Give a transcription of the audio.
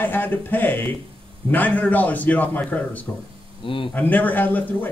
I had to pay $900 to get off my credit score. I never had lifted away.